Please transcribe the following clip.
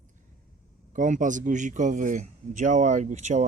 Kompas guzikowy działa, jakby chciała.